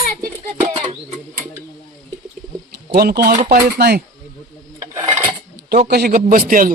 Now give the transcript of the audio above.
कोण कोणाला पाहिजेत नाही. तो कशी गप बसते अजून.